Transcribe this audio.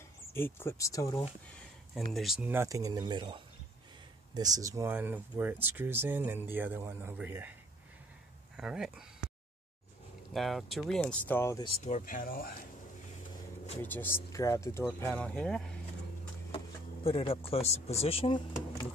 8 clips total, and there's nothing in the middle. This is one where it screws in and the other one over here. All right. Now to reinstall this door panel, we just grab the door panel here, put it up close to position. You